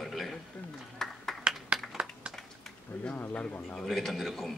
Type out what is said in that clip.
அவர்களே, நல்லா இருக்கும். வருகை தந்திருக்கும்.